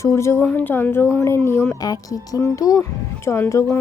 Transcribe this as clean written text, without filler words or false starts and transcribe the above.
সূর্যগ্রহণ চন্দ্রগ্রহণের নিয়ম একই, কিন্তু চন্দ্রগ্রহণ।